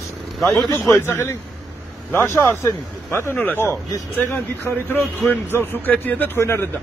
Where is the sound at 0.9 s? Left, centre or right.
Left.